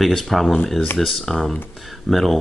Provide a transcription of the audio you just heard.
Biggest problem is this metal.